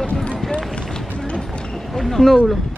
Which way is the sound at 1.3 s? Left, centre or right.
Left.